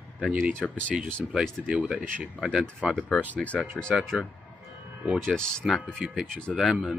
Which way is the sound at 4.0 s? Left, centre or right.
Centre.